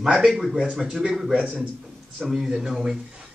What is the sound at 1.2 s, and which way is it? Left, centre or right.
Speech, right.